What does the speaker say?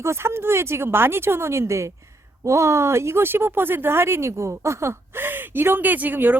이거 3두에 지금 12,000원인데 와, 이거 15% 할인이고 이런 게 지금 여러분.